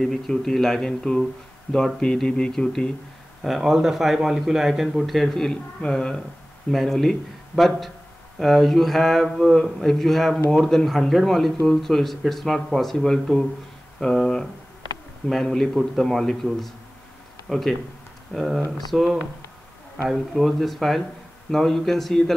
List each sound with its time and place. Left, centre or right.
0.0 s speech: centre
1.7 s speech: left
2.2 s speech: centre
3.4 s speech: centre
5.8 s speech: centre
6.7 s speech: centre
9.4 s speech: centre
20.1 s speech: centre